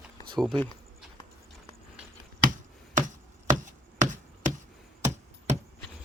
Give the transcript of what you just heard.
Supi.